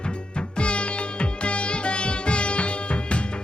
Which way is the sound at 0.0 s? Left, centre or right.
Left.